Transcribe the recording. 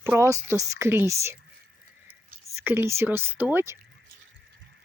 Просто скрізь. Скрізь ростуть.